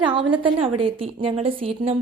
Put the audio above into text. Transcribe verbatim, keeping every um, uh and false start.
രാവിലെ തന്നെ അവിടെ എത്തി. ഞങ്ങളുടെ സീറ്റ് നമ്പർ.